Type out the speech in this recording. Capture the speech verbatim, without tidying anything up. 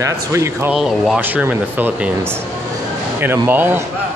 That's what you call a washroom in the Philippines. In a mall?